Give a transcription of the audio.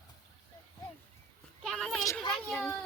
কেমন হয়েছে জানিও।